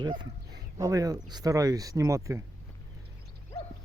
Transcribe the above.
Але я стараюсь знімати.